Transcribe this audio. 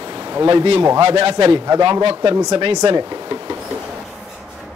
الله يديمه، هذا أثري، هذا عمره أكثر من 70 سنة.